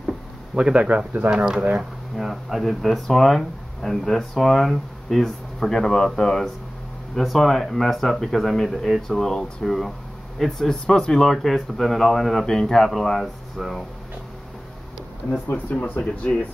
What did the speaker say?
Look at that graphic designer over there. Yeah, I did this one and this one. These, forget about those. This one I messed up because I made the H a little too... It's supposed to be lowercase, but then it all ended up being capitalized, so... And this looks too much like a G,